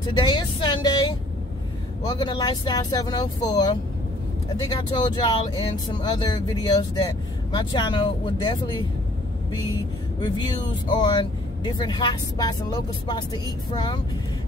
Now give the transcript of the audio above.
Today is Sunday. Welcome to Lifestyle 704. I think I told y'all in some other videos that my channel will definitely be reviews on different hot spots and local spots to eat from.